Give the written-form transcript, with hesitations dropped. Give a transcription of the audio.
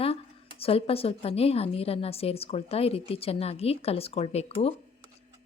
ಸ್ವಲ್ಪ ಸ್ವಲ್ಪನೇ ಆ ನೀರನ್ನು ಸೇರಿಸ್ಕೊಳ್ತಾ ಈ ರೀತಿ ಚೆನ್ನಾಗಿ ಕಲಿಸ್ಕೊಳ್ಬೇಕು.